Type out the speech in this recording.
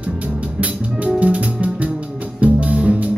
(no speech)